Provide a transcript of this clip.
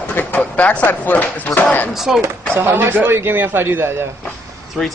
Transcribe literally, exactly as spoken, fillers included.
Kickflip. Backside flip is worth ten. So, so how much will you give me if I do that, though? Three.